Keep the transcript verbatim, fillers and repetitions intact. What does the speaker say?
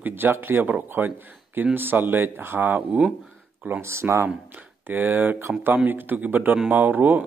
Ki jaklia bro khoi kin salej ha u klong snam te khamtam itu ki badon mauro.